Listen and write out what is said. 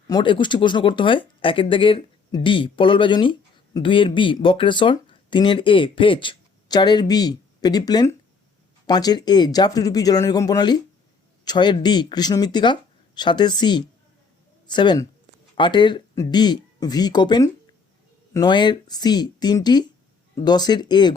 মোট 21টি প্রশ্ন করতে হয়। একের দাগের ডি পলল ব্যজনী, দুইয়ের বি বক্রেশ্বর, তিনের এ ফেচ, চারের বি পেডিপ্লেন, পাঁচের এ জাফরিরূপী জলনির্গম প্রণালী, ছয়ের ডি কৃষ্ণ মৃত্তিকা, সাতের সি 7, আটের ডি ভি কোপেন, নয়ের সি তিনটি, দশের এ।